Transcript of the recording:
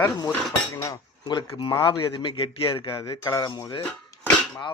கிளறும் போது பார்த்தீங்கன்னா உங்களுக்கு மாவு எதுவுமே கெட்டியாக இருக்காது. கிளறும் போது மாவு.